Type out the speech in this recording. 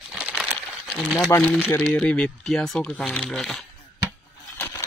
എല്ലാ ബണ്ണിനും ചെറിയ ചെറിയ വ്യത്യാസമൊക്കെ കാണുന്നുണ്ട് കേട്ടോ.